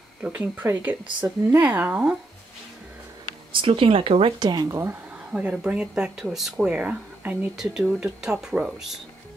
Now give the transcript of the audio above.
Looking pretty good. So now it's looking like a rectangle. We got to bring it back to a square. I need to do the top rows.